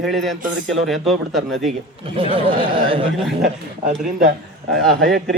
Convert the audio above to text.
ಹೇಳಿದೆ ಅಂತಂದ್ರೆ ಕೆಲವರು ಎದ್ದೋಗ್ಬಿಡ್ತಾರೆ ನದಿಗೆ. ಅದರಿಂದ ಆ ಹಯಗ್ರೀವ.